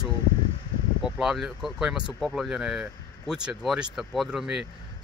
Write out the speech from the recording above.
Kojima su poplavljene kuće, dvorišta, podrumi.